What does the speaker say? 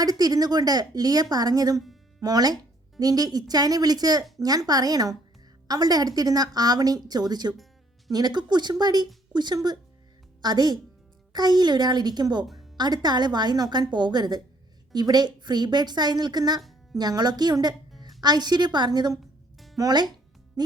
അടുത്തിരുന്നു കൊണ്ട് ലിയ പറഞ്ഞതും, മോളെ നിന്റെ ഇച്ചായനെ വിളിച്ച് ഞാൻ പറയണോ? അവളുടെ അടുത്തിരുന്ന ആവണി ചോദിച്ചു. നിനക്ക് കുശുമ്പാടി കുശുമ്പ്. അതെ, കയ്യിലൊരാളിരിക്കുമ്പോൾ അടുത്ത ആളെ വായി നോക്കാൻ പോകരുത്. ഇവിടെ ഫ്രീ ബേഡ്സായി നിൽക്കുന്ന ഞങ്ങളൊക്കെയുണ്ട്, ഐശ്വര്യ പറഞ്ഞതും, മോളെ നീ